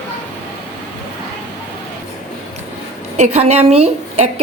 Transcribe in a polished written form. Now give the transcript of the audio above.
এখানে আমি 1